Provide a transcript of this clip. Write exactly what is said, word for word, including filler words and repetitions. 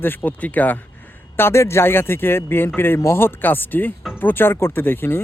পত্রিকা তাদের জায়গা থেকে বিএনপির এই মহৎ কাজটি প্রচার করতে দেখিনি।